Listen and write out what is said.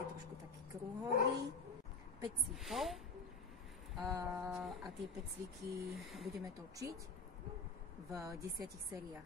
Trošku taký kruhový. 5 cvikov. A tie 5 cviky budeme točiť v 10 sériách.